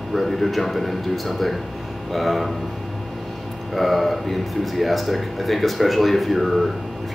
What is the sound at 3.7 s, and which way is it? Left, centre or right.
Speech, centre.